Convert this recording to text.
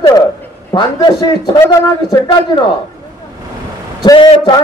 반드시 처단하기 전까지는 저.